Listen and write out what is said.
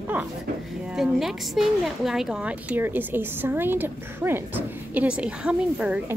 off. The next thing that I got here is a signed print. It is a hummingbird, and